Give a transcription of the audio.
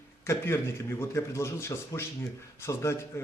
Коперниками. Вот я предложил сейчас в Вотчине создать